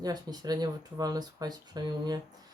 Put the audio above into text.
Jaśmin średnio wyczuwalny, słuchajcie, przynajmniej u mnie.